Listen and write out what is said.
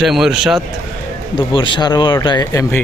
ময়ূর 7, দুপুর 12:30টায় এমভি।